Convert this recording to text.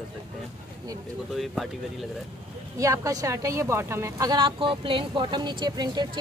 कर सकते हैं। मेरे को तो ये पार्टी वेयर ही लग रहा है। ये आपका शर्ट है, ये बॉटम है। अगर आपको प्लेन बॉटम नीचे प्रिंटेड चाहिए।